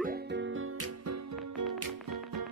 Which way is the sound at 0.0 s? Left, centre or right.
Right.